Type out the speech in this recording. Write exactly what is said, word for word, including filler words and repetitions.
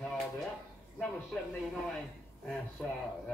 Hard out. Number seventy-nine, that's uh,